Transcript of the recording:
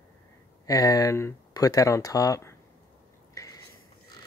and put that on top.